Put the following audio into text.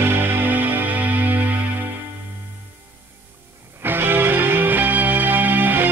(no speech)